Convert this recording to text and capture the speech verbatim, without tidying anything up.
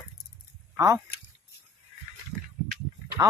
เอา เอา